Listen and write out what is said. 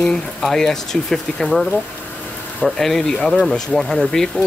IS250 convertible or any of the other almost 100 vehicles.